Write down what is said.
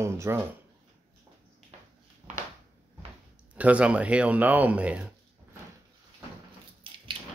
Own drum. 'Cause I'm a hell no man.